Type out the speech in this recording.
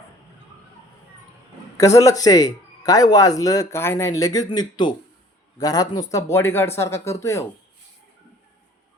कसं लक्ष आहे, काय वाजलं काय नाही, लगेच निघतो. घरात नुसता बॉडीगार्ड सारखा करतोय अहो.